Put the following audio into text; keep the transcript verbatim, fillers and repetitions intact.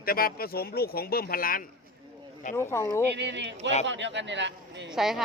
แต่มาผสมลูกของเบิ้มพันล้านครับ ลูกของลูก นี่นี่นี่กล้วยของเดียวกันนี่ละ ใช่ค่ะ